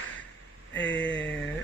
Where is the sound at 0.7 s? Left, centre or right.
Left.